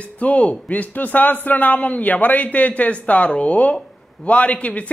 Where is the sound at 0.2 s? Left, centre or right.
Left.